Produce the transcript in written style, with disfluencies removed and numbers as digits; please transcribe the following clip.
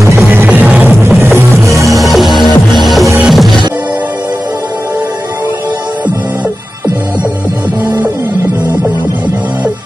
(no speech)